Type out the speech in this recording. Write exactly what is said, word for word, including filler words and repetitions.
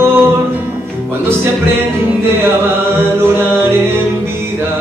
Cuando se aprende a valorar en vida.